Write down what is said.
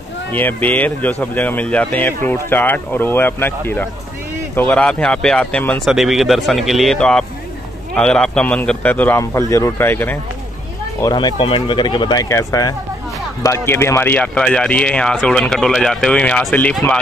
ये बेर जो सब जगह मिल जाते हैं, फ्रूट चाट, और वो है अपना खीरा। तो अगर आप यहाँ पे आते हैं मनसा देवी के दर्शन के लिए तो आप, अगर आपका मन करता है तो रामफल ज़रूर ट्राई करें और हमें कमेंट में करके बताएं कैसा है। बाकी अभी हमारी यात्रा जारी है, यहाँ से उड़न खटोला जाते हुए यहाँ से लिफ्ट मांग।